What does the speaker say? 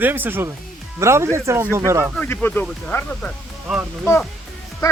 Дивимося, що там. Нравляться вам номера? Мені подобається, гарно так? Гарно. О,